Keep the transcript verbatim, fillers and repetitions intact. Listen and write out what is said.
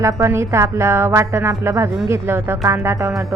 पण इथं आपलं वाटण आपलं भाजून घेतलं होतं, कांदा, टोमॅटो.